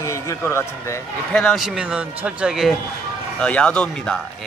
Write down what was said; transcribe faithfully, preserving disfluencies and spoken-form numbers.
이길 것 같은데 이 페낭 시민은 철저하게 어, 야도입니다. 예.